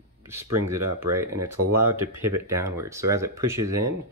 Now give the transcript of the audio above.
Springs it up, right? And it's allowed to pivot downwards. So as it pushes in,